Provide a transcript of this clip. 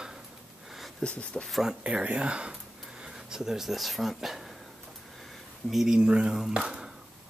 This is the front area. So there's this front meeting room.